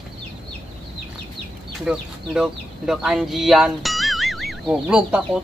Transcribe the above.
Ndek, ndek, ndek anjian. Goblok tak.